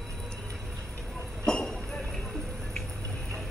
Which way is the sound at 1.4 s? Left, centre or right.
Centre.